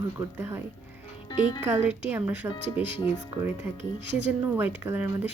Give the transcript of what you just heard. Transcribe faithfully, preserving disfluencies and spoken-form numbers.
করতে হয়। এই কালারটি আমরা সবচেয়ে বেশি ইউজ করে থাকি, সেজন্য হোয়াইট কালার আমাদের।